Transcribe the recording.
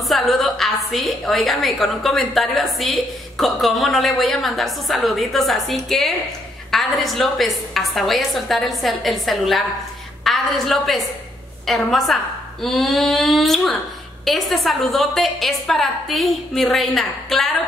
Saludo así, óigame, con un comentario así, ¿cómo no le voy a mandar sus saluditos? Así que, Adris López, hasta voy a soltar el celular. Adris López, hermosa, este saludote es para ti, mi reina. Claro.